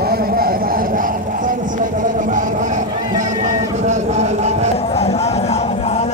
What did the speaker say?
1000 روپيا.